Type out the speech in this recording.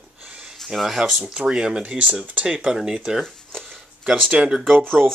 And I have some 3M adhesive tape underneath there. Got a standard GoPro